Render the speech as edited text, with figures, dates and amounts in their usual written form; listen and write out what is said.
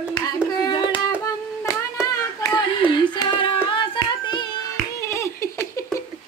আখড়া বন্দনা করি সরস্বতী।